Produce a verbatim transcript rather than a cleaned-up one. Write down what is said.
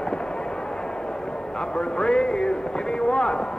Number three is Jimmy Watts.